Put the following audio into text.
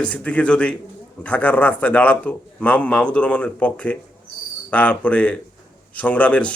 সিদ্দিকী যদি ঢাকার রাস্তায় দাঁড়াতো মাহমুদুর রহমানের পক্ষে, তারপরে সংগ্রামের।